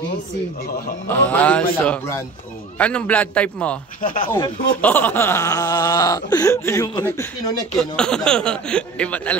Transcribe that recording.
B, C, di ba? Maiba lang brand O. Anong blood type mo? O. Yung Kinonek eh, no? Iba talaga.